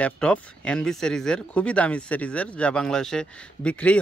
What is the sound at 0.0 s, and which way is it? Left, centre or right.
Speech, centre.